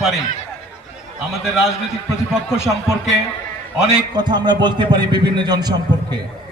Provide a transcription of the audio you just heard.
পারি, আমাদের রাজনৈতিক প্রতিপক্ষ সম্পর্কে অনেক কথা আমরা বলতে পারি, বিভিন্ন জন সম্পর্কে।